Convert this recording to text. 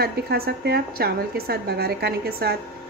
भी खा सकते हैं आप, चावल के साथ, बघारे खाने के साथ।